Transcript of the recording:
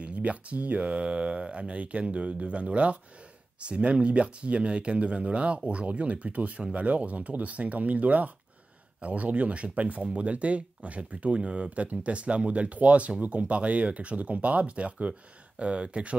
Liberty américaines de 20 dollars. Ces mêmes Liberty américaines de 20 dollars, aujourd'hui, on est plutôt sur une valeur aux alentours de 50 000 dollars. Alors aujourd'hui, on n'achète pas une Ford Model T, on achète plutôt peut-être une Tesla Model 3 si on veut comparer quelque chose de comparable. C'est-à-dire que quelque chose